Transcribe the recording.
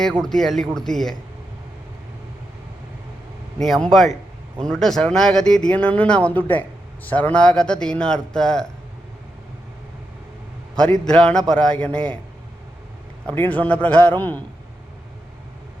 கொடுத்தியே, அள்ளி கொடுத்தியே. நீ அம்பாள், உன்னிட்ட சரணாகதி தீனன்னு நான் வந்துட்டேன். சரணாகத தீனார்த்த பரித்ராண பராயணே அப்படின்னு சொன்ன பிரகாரம்.